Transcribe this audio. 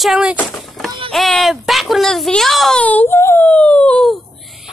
Challenge, and back with another video. Woo!